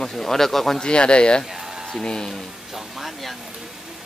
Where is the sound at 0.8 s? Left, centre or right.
Left.